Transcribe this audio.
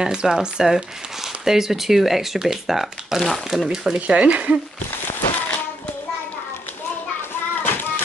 As well. So those were two extra bits that are not going to be fully shown.